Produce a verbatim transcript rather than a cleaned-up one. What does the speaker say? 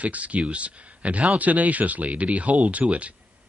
Excuse, and how tenaciously did he hold to it!